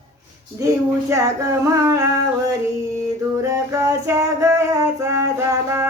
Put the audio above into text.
देऊच्या गमाळावरी दूर कशा गयाचा झाला.